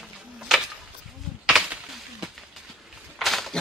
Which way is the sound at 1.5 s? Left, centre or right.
Centre.